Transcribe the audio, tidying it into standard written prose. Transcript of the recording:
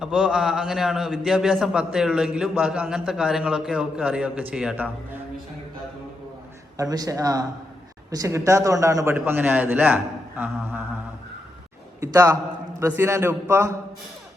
അപ്പോൾ അങ്ങനെയാണ് വിദ്യാഭ്യാസം 10 ഉള്ളെങ്കിലും ബാക്കി അങ്ങനത്തെ കാര്യങ്ങളൊക്കെ ഒക്കെ അറിയുകയൊക്കെ ചെയ്യാട്ടാ. അഡ്മിഷൻ കിട്ടാത്തതുകൊണ്ടാണ് പഠിപ്പ് അങ്ങനെ ആയത് അല്ലേ? ആ ആ ആ ആ. ഇത്താ റസീനാന്റെ ഉപ്പ.